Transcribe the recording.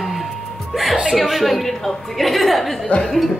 I can't believe I needed help to get into that position.